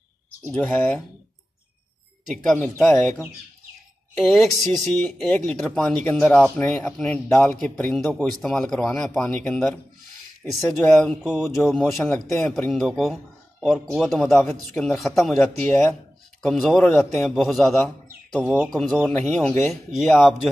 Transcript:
जो है टिक्का मिलता है, 1 सीसी 1 लीटर पानी के अंदर आपने अपने डाल के परिंदों को इस्तेमाल करवाना है पानी के अंदर। इससे जो है उनको जो मोशन लगते हैं परिंदों को और क़ुव्वत मुदाफ़त उसके अंदर ख़त्म हो जाती है, कमज़ोर हो जाते हैं बहुत ज़्यादा, तो वो कमज़ोर नहीं होंगे। ये आप जो।